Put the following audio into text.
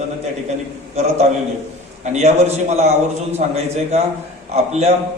त्या ठिकाणी करत आलेलो आहे. आणि यावर्षी मला आवर्जून सांगायचंय का आपल्या